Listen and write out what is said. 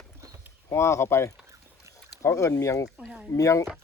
ห่อเข้าไป เขาเอิ้นเมี่ยง เมี่ยง